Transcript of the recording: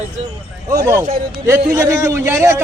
ओ भाऊ, हे तुझ्या बी घेऊन जा रे.